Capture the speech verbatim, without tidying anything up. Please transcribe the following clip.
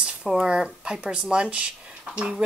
For Piper's lunch. We